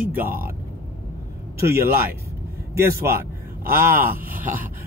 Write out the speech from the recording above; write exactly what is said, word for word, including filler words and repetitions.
God to your life. Guess what? Ah,